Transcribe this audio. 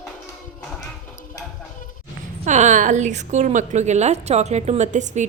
ಅಲ್ಲಿ ಸ್ಕೂಲ್ ಮಕ್ಳಿಗೆಲ್ಲ ಚಾಕ್ಲೇಟು ಮತ್ತು ಸ್ವೀಟ್.